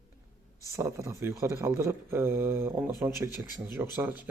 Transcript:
Sağ tarafı yukarı kaldırıp ondan sonra çekeceksiniz. Yoksa